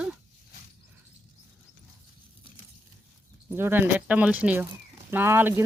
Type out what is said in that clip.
చూడండి ఎట్ట మొలిచినాయో. 4.